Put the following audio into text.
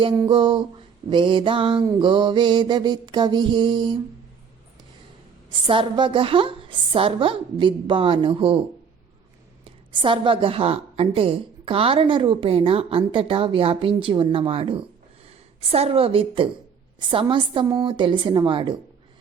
వేదాంగో వేదవిత్ కవిః. సర్వగః సర్వవిద్భానుః. సర్వగః అంటే కారణరూపేణ అంతటా వ్యాపించి ఉన్నవాడు. సర్వవిత్ సమస్తము తెలిసినవాడు.